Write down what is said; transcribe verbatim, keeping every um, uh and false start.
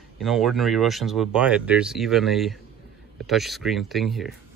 You know, ordinary Russians would buy it. There's even a, a touchscreen thing here.